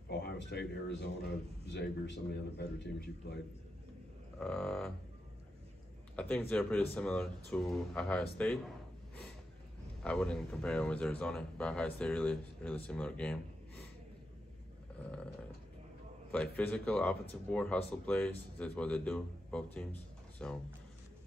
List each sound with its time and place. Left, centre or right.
0.1 s a man's voice: left
4.4 s speech: centre
6.1 s speech: centre
10.0 s speech: centre
16.3 s speech: centre